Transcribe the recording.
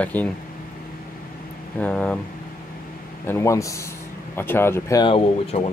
Back in. And once I charge a Powerwall, which I want